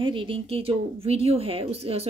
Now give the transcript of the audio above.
reading की जो video है उस